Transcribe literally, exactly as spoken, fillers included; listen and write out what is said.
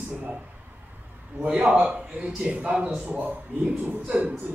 思呢？我要呃简单的说，民主政治。